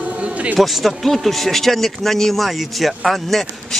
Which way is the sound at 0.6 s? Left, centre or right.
Centre.